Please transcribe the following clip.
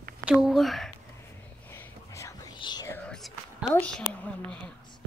Door. There's all my shoes. I'll show you around my house.